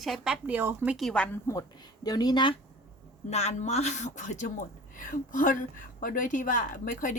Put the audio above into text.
ใช้แป๊บเดียวไม่กี่วันหมด เดี๋ยวนี้นะ นานมากกว่าจะหมด เพราะด้วยที่ว่าไม่ค่อยได้